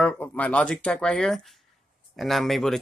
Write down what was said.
My Logitech right here, and I'm able to